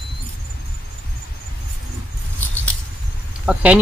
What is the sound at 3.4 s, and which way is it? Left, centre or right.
Speech, centre.